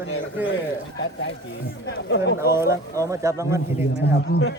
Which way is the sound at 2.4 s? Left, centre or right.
Centre.